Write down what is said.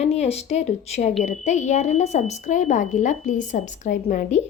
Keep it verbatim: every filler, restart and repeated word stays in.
ಅಷ್ಟೇ ರುಚಿಯಾಗಿರುತ್ತೆ. ಯಾರೆಲ್ಲ ಸಬ್ಸ್ಕ್ರೈಬ್ ಆಗಿಲ್ಲ, ಪ್ಲೀಸ್ ಸಬ್ಸ್ಕ್ರೈಬ್ ಮಾಡಿ.